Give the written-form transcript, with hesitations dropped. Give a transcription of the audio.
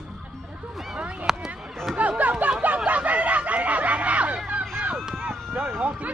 Go, go, go, go, go! Run it out, run it out, run it out!